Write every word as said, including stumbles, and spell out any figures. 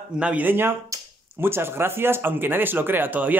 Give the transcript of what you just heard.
Navideña. Muchas gracias, aunque nadie se lo crea todavía.